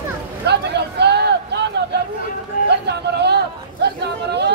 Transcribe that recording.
راجل يا أستاذ، قرب يا أبوي، ارجع مروان، ارجع مروان.